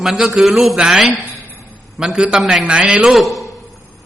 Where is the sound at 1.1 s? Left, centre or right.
Right.